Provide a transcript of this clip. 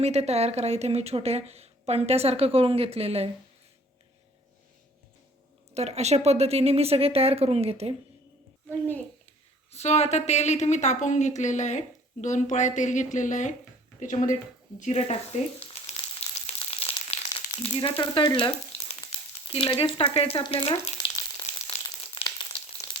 ते तयार करा. इथे मी छोट्या पणत्यासारखं करून घेतलेलं आहे. तर अशा पद्धतीने मी सगळे तयार करून घेते. 1 minute. So आता तेल इथे मी तापवून घेतलेलं आहे. 2 पळ्या तेल घेतलेलं आहे. त्याच्यामध्ये जिरं टाकते. जिरं तडतडलं की लगेच टाकायचं आपल्याला.